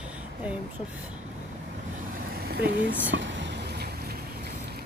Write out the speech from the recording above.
So Braes.